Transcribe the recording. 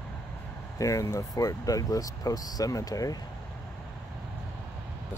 Here in the Fort Douglas Post Cemetery.